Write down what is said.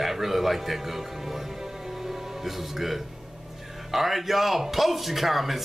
I really like that Goku one. This was good. All right, y'all, post your comments.